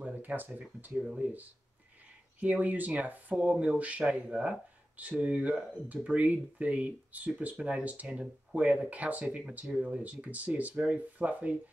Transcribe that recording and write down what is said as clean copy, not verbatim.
Where the calcific material is. Here we're using a 4mm shaver to debride the supraspinatus tendon where the calcific material is. You can see it's very fluffy.